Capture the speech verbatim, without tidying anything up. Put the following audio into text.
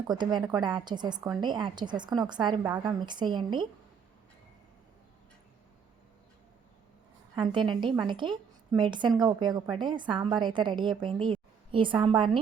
కొత్తిమీర కూడా యాడ్ చేసేసుకోండి. యాడ్ చేసేసుకొని ఒకసారి బాగా మిక్స్ చేయండి. అంతేనండి, మనకి మెడిసిన్గా ఉపయోగపడే సాంబార్ అయితే రెడీ అయిపోయింది. ఈ సాంబార్ని.